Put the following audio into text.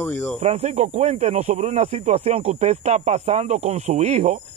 Francisco, cuéntenos sobre una situación que usted está pasando con su hijo.